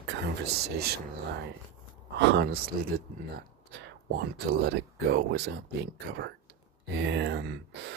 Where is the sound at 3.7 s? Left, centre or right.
Right.